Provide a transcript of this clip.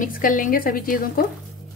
Mix कर लेंगे सभी चीज़ों को।